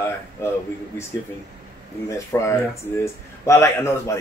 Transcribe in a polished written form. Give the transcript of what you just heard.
We skipping the match prior to this, but I noticed why.